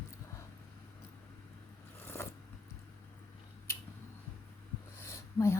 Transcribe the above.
Mai.